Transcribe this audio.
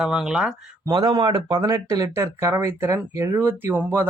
வாங்கலாம். மொத மாடு 18 லிட்டர் கறவை திறன், 79.